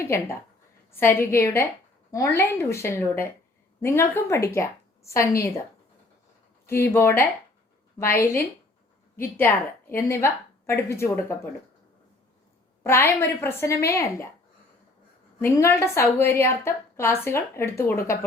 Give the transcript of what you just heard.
വിഷമിക്കണ്ട. സരിഗയുടെ ഓൺലൈൻ ട്യൂഷനിലൂടെ നിങ്ങൾക്കും പഠിക്കാം സംഗീതം. Keyboard, violin, guitar എന്നിവ പഠിപ്പിച്ചു കൊടുക്കപ്പെടും. പ്രായം ഒരു പ്രശ്നമേ അല്ല. നിങ്ങളുടെ സൗകര്യാർത്ഥം ക്ലാസ്സുകൾ എടുത്തു കൊടുക്കപ്പെടും.